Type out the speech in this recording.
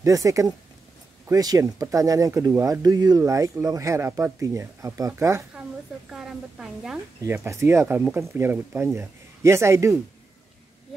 The second question, pertanyaan yang kedua, do you like long hair? Apa artinya? Apakah kamu suka rambut panjang? Ya pasti ya, kamu kan punya rambut panjang. Yes, I do.